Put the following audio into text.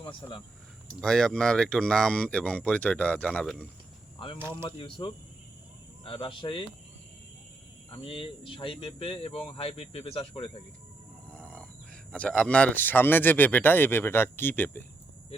আসসালাম। ভাই, আপনার একটু নাম এবং পরিচয়টা জানাবেন। আমি মোহাম্মদ ইউসুফ, রাজশাহী। আমি শাহী পেঁপে এবং হাইব্রিড পেঁপে চাষ করে থাকি। আচ্ছা, আপনার সামনে যে পেঁপেটা, এই পেঁপেটা কি পেঁপে?